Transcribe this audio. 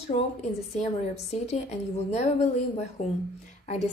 Robbed in the Siem Reap city, and you will never believe by whom. I.